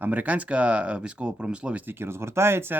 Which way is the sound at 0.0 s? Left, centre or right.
Right.